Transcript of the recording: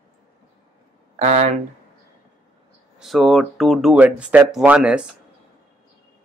And so to do it, step 1 is